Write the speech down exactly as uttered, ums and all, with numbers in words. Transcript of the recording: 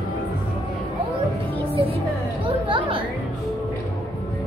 All the pieces blown up.